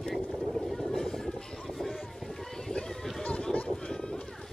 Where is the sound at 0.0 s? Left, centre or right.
Centre.